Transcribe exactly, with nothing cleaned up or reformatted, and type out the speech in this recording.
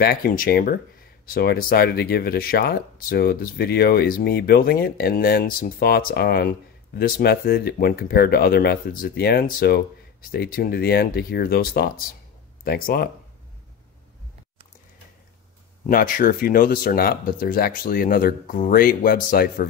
vacuum chamber. So I decided to give it a shot. So this video is me building it and then some thoughts on this method when compared to other methods at the end. So stay tuned to the end to hear those thoughts. Thanks a lot. Not sure if you know this or not, but there's actually another great website for